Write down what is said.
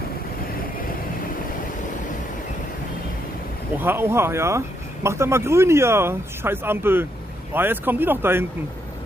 Oha, oha, ja. Mach da mal grün hier, scheiß Ampel. Oh, jetzt kommen die doch da hinten.